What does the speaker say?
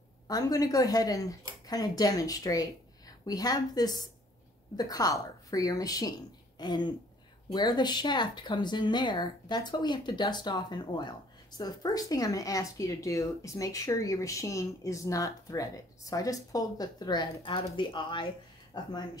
I'm going to go ahead and kind of demonstrate. We have the collar for your machine, and where the shaft comes in there, that's what we have to dust off and oil. So the first thing I'm going to ask you to do is make sure your machine is not threaded. So I just pulled the thread out of the eye of my machine.